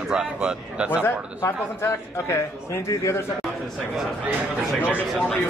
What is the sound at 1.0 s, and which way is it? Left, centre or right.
A man's voice, left.